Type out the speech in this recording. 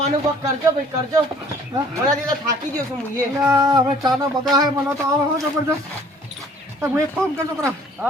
આનું કોક કરજો ભાઈ, કરજો. મને તો થાકી ગયો છું હું એ. એટલે હવે ચાના બગા હે, મને તો આવે હો જબરજસ્ત. તો હું એક કામ કર છોકરા.